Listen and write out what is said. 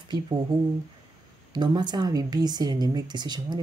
People who, no matter how e be say dem dey make decision, when